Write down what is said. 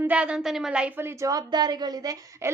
ಆದಂತ ನಿಮ್ಮ ಲೈಫಲ್ಲಿ ಜವಾಬ್ದಾರಿಗಳಿದೆ.